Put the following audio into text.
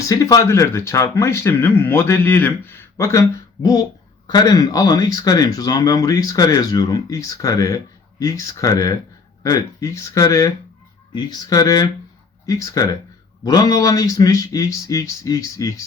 Cebirsel ifadelerde çarpma işlemini modelleyelim. Bakın bu karenin alanı x kareymiş. O zaman ben buraya x kare yazıyorum. X kare, x kare, evet x kare, x kare, x kare. Buranın alanı x'miş. X, x, x, x.